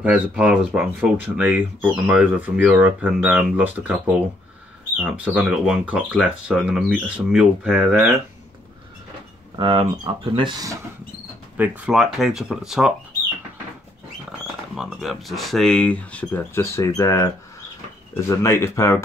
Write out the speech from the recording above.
Pairs of parvas, but unfortunately brought them over from Europe and lost a couple. So I've only got one cock left, so I'm going to mute some mule pair there. Up in this big flight cage up at the top, might not be able to see, should be able to just see there, there's a native pair of